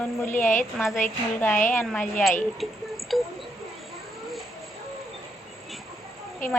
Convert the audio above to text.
दोन मुली आहेत, माझा एक मुलगा आहे आणि माझी आई. मी.